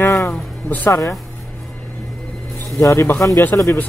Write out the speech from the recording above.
Besar ya. Sejari, bahkan biasa lebih besar.